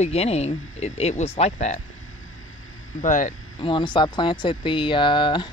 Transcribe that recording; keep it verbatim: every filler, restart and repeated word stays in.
Beginning, it, it was like that. But once I planted the, uh,